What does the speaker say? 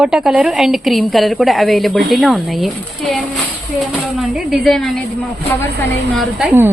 Quota colour and cream colour కూడా అవైలబిలిటీలో ఉన్నాయి. Same same లోనండి. డిజైన్ అనేది, ఫ్లవర్స్ అనేది మారుతాయి.